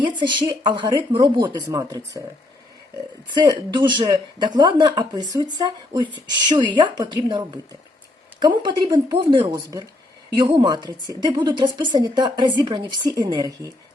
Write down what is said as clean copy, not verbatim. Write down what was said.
Надається ще й алгоритм роботи з матрицею. Це дуже докладно описується, ось що і як потрібно робити. Кому потрібен повний розбір його матриці, де будуть розписані та розібрані всі енергії.